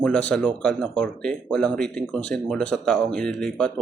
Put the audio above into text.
Mula sa lokal na korte, walang written consent mula sa taong ililipat.